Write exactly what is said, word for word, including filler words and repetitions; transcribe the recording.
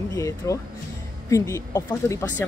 Indietro, quindi ho fatto dei passi.